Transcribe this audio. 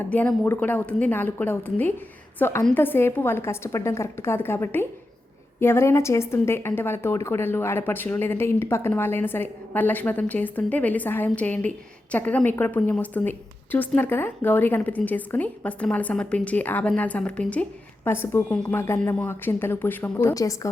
మధ్యాహ్నం 3 కూడా అవుతుంది, 4 కూడా అవుతుంది. సో అంతసేపు వాళ్ళు కష్టపడడం కరెక్ట్ కాదు కాబట్టి ఎవరైనా చేస్తుంటే, అంటే వాళ్ళ తోటికోడళ్ళు, ఆడపడుచులు, లేదంటే ఇంటి పక్కన వాళ్ళైనా సరే వరలక్ష్మి వ్రతం చేస్తుంటే వెళ్ళి సహాయం చేయండి. చక్కగా మీకు కూడా పుణ్యం వస్తుంది. చూస్తున్నారు కదా, గౌరీ గణపతిని చేసుకుని వస్త్రమాల సమర్పించి, ఆభరణాలు సమర్పించి, పసుపు, కుంకుమ, గంధము, అక్షింతలు, పుష్పము పూజ చేసుకోవాలి.